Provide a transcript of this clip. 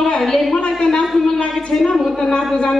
तपाईँहरूले मलाई त नाच्नु मन लागेको छैन, म त नाच्न जानु।